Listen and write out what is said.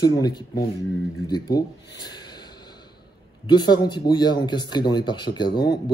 Selon l'équipement du dépôt. Deux phares anti-brouillard encastrés dans les pare-chocs avant,